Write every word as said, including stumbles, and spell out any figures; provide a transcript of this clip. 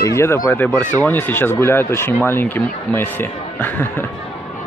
И где-то по этой Барселоне сейчас гуляет очень маленький Месси.